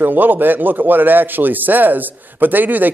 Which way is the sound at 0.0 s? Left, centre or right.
Right.